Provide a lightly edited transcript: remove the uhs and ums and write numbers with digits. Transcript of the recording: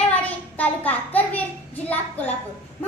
वाडी, तालुका करवीर, जिल्हा कोल्हापूर.